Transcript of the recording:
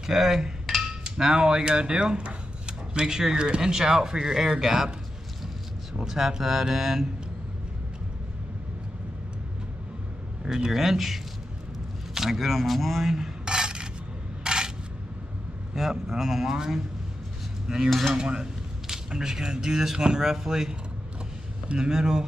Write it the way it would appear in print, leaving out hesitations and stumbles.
Okay, now all you gotta do is make sure you're an inch out for your air gap. So we'll tap that in. There's your inch. Am I good on my line? Yep, good on the line. And then you're gonna wanna, I'm just gonna do this one roughly in the middle.